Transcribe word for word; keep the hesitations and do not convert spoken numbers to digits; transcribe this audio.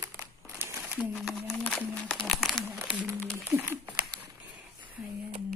Nangangayayat niya ako, kaya ako bumili. Ayan.